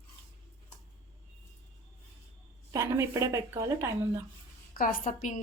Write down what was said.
పెనం ఇప్పుడే పెట్టుకోవాలా, టైం ఉందా? కాస్త పిండి.